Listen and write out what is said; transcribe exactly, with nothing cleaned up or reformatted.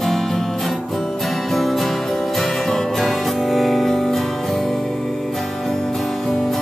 For me.